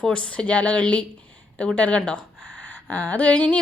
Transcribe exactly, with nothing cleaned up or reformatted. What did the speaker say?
Force ജാലകള്ളി. എന്റെ കൂട്ടുകാർ കണ്ടോ? ആ, അത് കഴിഞ്ഞ് ഇനി.